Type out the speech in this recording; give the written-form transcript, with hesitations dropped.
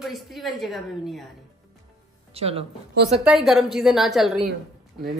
पर इस्त्री वाली जगह पे भी नहीं आ रही। चलो, हो सकता है गर्म चीजें ना चल रही हों। नहीं।